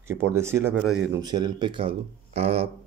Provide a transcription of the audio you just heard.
Que por decir la verdad y denunciar el pecado ha